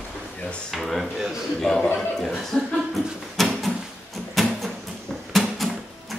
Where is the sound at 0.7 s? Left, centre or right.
Centre.